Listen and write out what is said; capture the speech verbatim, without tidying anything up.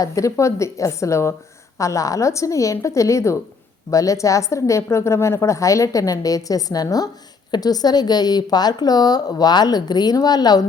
అదిరిపోద్ది అసలు. వాళ్ళ ఆలోచన ఏంటో తెలీదు, భలే చేస్తారండి. ఏ ప్రోగ్రామ్ అయినా కూడా హైలైట్ ఏనండి ఏది చేసినాను. ఇక్కడ చూస్తారా, ఈ పార్క్లో wall green wall ఉంది.